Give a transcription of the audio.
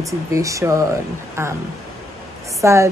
Motivation, I'm sad.